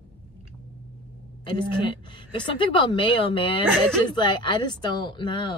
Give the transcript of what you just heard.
I just can't. There's something about mayo, man, that's just like, I just don't know.